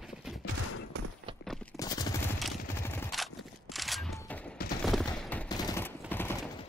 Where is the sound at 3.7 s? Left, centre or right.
Centre.